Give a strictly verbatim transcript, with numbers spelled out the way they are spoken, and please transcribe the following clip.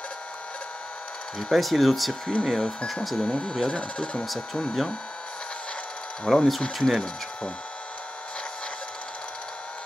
J'ai pas essayé les autres circuits, mais euh, franchement, ça donne envie. Regardez un peu comment ça tourne bien. Alors là, on est sous le tunnel, je crois.